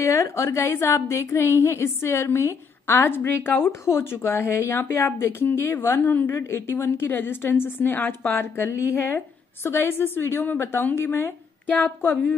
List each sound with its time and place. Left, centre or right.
0.0 s a woman's voice: left